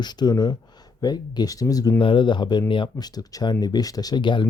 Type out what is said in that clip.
Görüştüğünü ve geçtiğimiz günlerde de haberini yapmıştık. Cerny Beşiktaş'a gelmiş.